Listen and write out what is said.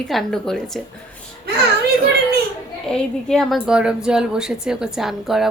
কাণ্ড করেছে। এইদিকে আমার গরম জল বসেছে, ওকে চান করা।